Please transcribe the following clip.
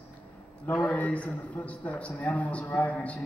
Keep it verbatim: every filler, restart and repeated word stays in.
lorries and the footsteps and the animals arriving, and she